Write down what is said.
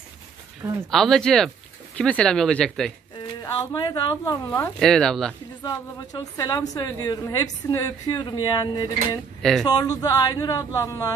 Ablacığım, kime selam yollayacaktı? Almanya'da ablam var. Evet abla. Filiz ablama çok selam söylüyorum. Hepsini öpüyorum yeğenlerimin. Evet. Çorlu'da Aynur ablam var.